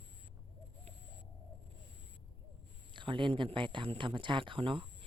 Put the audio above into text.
เขาเล่นกันไปตามธรรมชาติเขาเนาะ